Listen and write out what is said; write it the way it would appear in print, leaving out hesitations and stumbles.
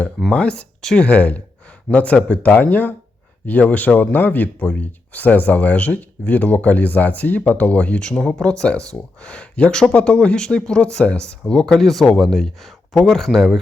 Мазь чи гель? На це питання є лише одна відповідь. Все залежить від локалізації патологічного процесу. Якщо патологічний процес локалізований в поверхневих